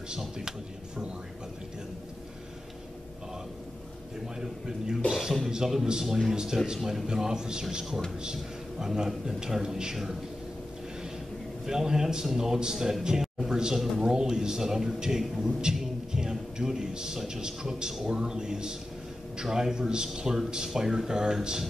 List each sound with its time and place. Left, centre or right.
0.2 s a man's voice: centre
4.4 s a man's voice: centre
11.6 s a man's voice: centre